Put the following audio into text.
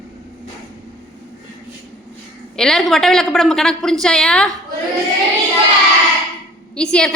எல்லாருக்கும் வட்ட விளக்கப்படம் கணக்கு புரிஞ்சாயா? ஈஸியாக.